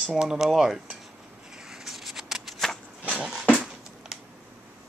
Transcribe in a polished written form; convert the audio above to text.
The one that I liked. Well,